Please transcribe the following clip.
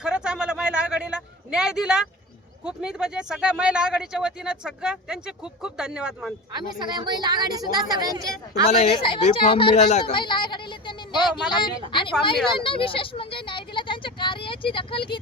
खरंच आम्हाला महिला आघाडीला न्याय दिला खूप. मी म्हणजे सगळ्या महिला आघाडीच्या वतीनं सगळं त्यांचे खूप खूप धन्यवाद मानते. आम्ही सगळ्या महिला आघाडी सुद्धा सगळ्यांचे तुम्हाला बी फॉर्म मिळाला का? महिला आघाडीला त्यांनी न्याय हो, मला बी दिला आणि फॉर्म मिळाला. महिलांना विशेष म्हणजे न्याय दिला, त्यांच्या कार्याची दखल घेतली.